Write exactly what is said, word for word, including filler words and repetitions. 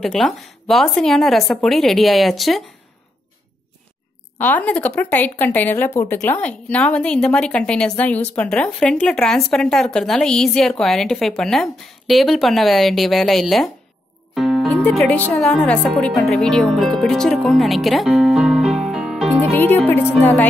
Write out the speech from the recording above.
போட்டுக்கலாம். வாசனையான ரசப்பொடி ரெடி ஆயாச்சு. ஆறுனதுக்கப்புறம் டைட் கண்டெய்னரில் போட்டுக்கலாம். நான் வந்து இந்த மாதிரி கண்டெய்னர்ஸ் தான் யூஸ் பண்ணுறேன். ஃப்ரண்ட்டில் டிரான்ஸ்பரண்ட்டாக இருக்கிறதுனால ஈஸியாக இருக்கும் ஐடென்டிஃபை பண்ண, லேபிள் பண்ண வேண்டிய வேலை இல்லை. இந்த ட்ரெடிஷ்னலான ரசப்பொடி பண்ணுற வீடியோ உங்களுக்கு பிடிச்சிருக்கும்னு நினைக்கிறேன். இந்த வீடியோ பிடிச்சிருந்தா லைக்.